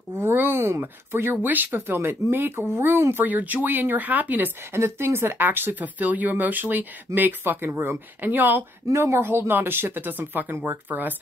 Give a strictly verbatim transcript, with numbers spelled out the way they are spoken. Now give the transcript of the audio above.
room for your wish fulfillment. Make room for your joy and your happiness and the things that actually fulfill you emotionally. Make fucking room. And y'all, no more holding on to shit that doesn't fucking work for us.